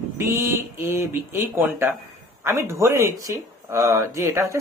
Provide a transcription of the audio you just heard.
DAB এই কোণটা আমি ধরে নিচ্ছি যে এটা হচ্ছে।